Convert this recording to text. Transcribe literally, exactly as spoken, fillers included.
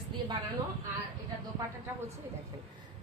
দিয়ে বানানো। আর এটা দোপাট্টাটা হচ্ছে, দেখেন।